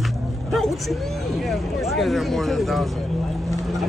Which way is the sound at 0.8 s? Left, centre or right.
Centre.